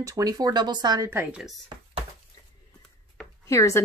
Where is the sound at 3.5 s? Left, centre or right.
Left.